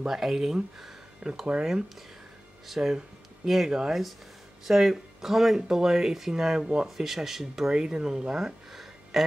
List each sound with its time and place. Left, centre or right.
0.0 s speech: centre
2.6 s speech: centre
7.1 s speech: centre